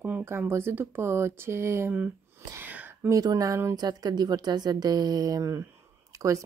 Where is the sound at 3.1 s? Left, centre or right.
Right.